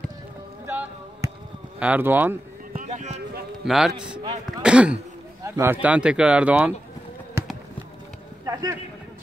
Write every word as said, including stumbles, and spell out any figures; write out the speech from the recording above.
Erdoğan. Mert. Mert'ten tekrar Erdoğan.